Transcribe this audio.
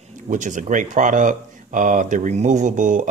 which is a great product. The removable